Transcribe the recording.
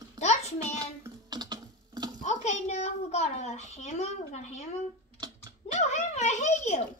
Dutchman. Okay, no, we got a hammer. We got a hammer. No hammer, I hate you.